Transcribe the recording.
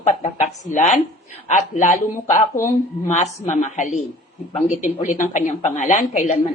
Pagtataksilan at lalo mo ka akong mas mamahalin. Banggitin ulit ang kanyang pangalan, kailanman.